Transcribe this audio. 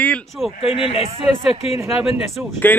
شوف كاينين العساسه، كاين حنا ما نعسوش. كاين.